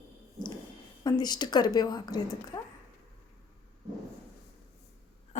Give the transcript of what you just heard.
ಒಂದಿಷ್ಟು ಕರಿಬೇವು ಹಾಕ್ರಿ ಅದಕ್ಕೆ.